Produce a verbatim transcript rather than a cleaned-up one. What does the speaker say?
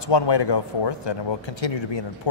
It's one way to go forth, and it will continue to be an important.